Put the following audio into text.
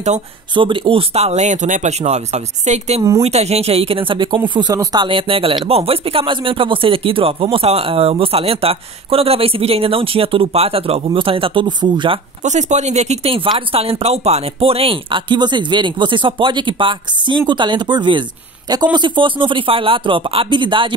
Então, sobre os talentos, né, Platinovs? Sei que tem muita gente aí querendo saber como funcionam os talentos, né, galera? Bom, vou explicar mais ou menos pra vocês aqui, tropa. Vou mostrar o meu talento, tá? Quando eu gravei esse vídeo ainda não tinha todo upado, tá, tropa? O meu talento tá todo full já. Vocês podem ver aqui que tem vários talentos pra upar, né? Porém, aqui vocês verem que vocês só podem equipar 5 talentos por vez. É como se fosse no Free Fire lá, tropa, habilidade.